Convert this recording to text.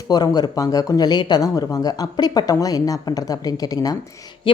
போகிறவங்க இருப்பாங்க, கொஞ்சம் லேட்டாக தான் வருவாங்க. அப்படிப்பட்டவங்களாம் என்ன பண்ணுறது அப்படின்னு கேட்டிங்கன்னா,